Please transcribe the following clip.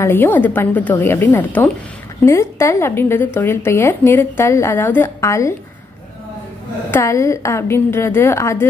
அது பண்பு தொகை அப்படின்னு அர்த்தம். நிறுத்தல் அப்படின்றது தொழில் பெயர். நிறுத்தல் அதாவது அல் தல் அப்படின்றது அது.